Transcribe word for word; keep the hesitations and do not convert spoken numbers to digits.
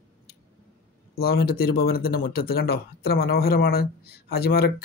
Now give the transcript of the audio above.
അള്ളാഹുവിന്റെ തിരുഭവനത്തിന്റെ മുറ്റത്ത് കണ്ടോ, എത്ര മനോഹരമാണ്. ഹാജിമാരൊക്കെ.